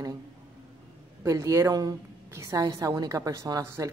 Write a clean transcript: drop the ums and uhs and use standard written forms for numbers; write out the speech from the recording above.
Perdieron quizás esa única persona, su ser.